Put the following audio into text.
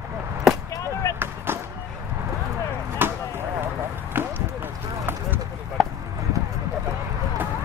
Please gather at the pavilion. Gather that way.